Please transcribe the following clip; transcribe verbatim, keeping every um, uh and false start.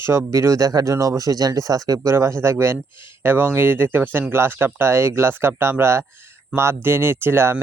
সব ভিডিও দেখার জন্য অবশ্যই চ্যানেলটি সাবস্ক্রাইব করে পাশে থাকবেন। এবং এই যে দেখতে পাচ্ছেন গ্লাস কাপটা, এই গ্লাস কাপটা আমরা মাপ দিয়ে নিচ্ছিলাম।